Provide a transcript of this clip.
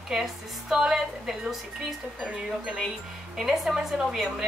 Que es The Stolen de Lucy Christopher, un libro que leí en este mes de noviembre.